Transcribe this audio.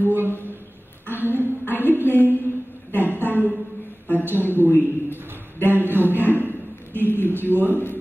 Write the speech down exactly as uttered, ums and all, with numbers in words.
Vua Alex Lê, Đạt Tăng và John Bùi đang khao khát đi tìm Chúa.